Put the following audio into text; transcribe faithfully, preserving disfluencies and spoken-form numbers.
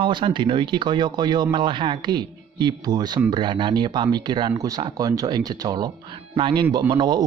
Wawasan dina iki kaya-kaya melehake iba sembranane pamikiranku sak kanca ing cecala, nanging mbok menawa.